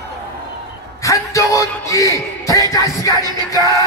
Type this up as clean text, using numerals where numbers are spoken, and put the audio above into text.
한동훈 이 개자식 아닙니까?